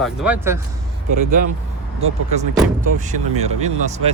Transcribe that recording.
Так, давайте перейдемо до показників товщиноміра. Він у нас весь.